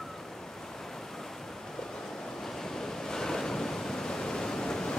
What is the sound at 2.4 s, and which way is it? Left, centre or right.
Waves, centre.